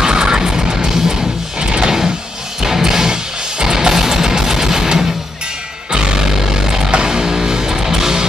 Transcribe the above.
(no speech)